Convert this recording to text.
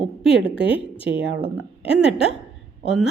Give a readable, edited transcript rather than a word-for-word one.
ഒപ്പിയെടുക്കുകയേ ചെയ്യാവുള്ളൂ. എന്നിട്ട് ഒന്ന്.